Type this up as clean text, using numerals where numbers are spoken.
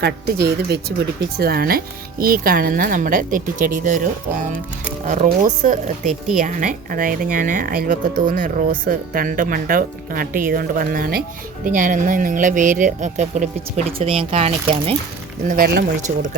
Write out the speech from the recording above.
Cut ചെയ്ത് വെച്ച് പിടിപ്പിച്ചതാണ് ഈ കാണുന്ന നമ്മുടെ തെറ്റിച്ചെടി. ഇതൊരു റോസ് തെറ്റിയാണ്. അതായത് ഞാൻ അയൽവക്കത്തു നിന്ന് റോസ് തണ്ട് മണ്ട കട്ട് ചെയ്തുകൊണ്ട് വന്നതാണ്. ഇത് ഞാനൊന്ന് നിങ്ങളെ വേര് ഒക്കെ പിടിച്ചത് ഞാൻ കാണിക്കാമേ. ഇന്ന് വെള്ളം ഒഴിച്ച് കൊടുക്കാം.